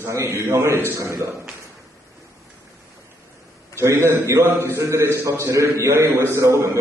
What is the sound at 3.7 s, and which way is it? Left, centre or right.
A man's voice, right.